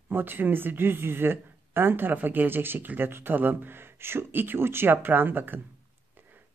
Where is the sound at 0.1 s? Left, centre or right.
Right.